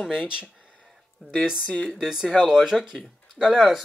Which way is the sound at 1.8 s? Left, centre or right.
Centre.